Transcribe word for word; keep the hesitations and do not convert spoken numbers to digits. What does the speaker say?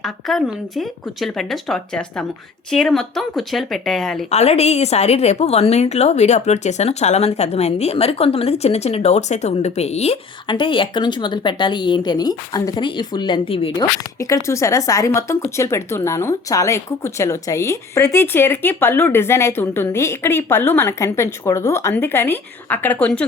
అక్కడ నుంచి కుచ్చెలు పెట్టడం స్టార్ట్ చేస్తాము. చీర మొత్తం కుచ్చెలు పెట్టేయాలి. ఆల్రెడీ ఈ శారీ రేపు వన్ మినిట్లో వీడియో అప్లోడ్ చేశాను, చాలా మందికి అర్థమైంది. మరి కొంతమందికి చిన్న చిన్న డౌట్స్ అయితే ఉండిపోయి, అంటే ఎక్కడి నుంచి మొదలు పెట్టాలి ఏంటి అని, అందుకని ఈ ఫుల్ లెంత్ ఈ వీడియో. ఇక్కడ చూసారా, శారీ మొత్తం కుచ్చెలు పెడుతున్నాను. చాలా ఎక్కువ కుచ్చెలు వచ్చాయి. ప్రతి చీరకి పళ్ళు డిజైన్ అయితే ఉంటుంది. ఇక్కడ ఈ పళ్ళు మనకు కనిపించకూడదు, అందుకని అక్కడ కొంచెం.